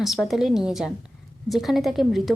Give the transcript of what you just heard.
হাসপাতালে নিয়ে যান, যেখানে তাকে মৃত।